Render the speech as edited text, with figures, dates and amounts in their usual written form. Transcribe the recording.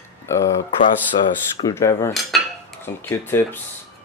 A cross screwdriver, some Q-tips.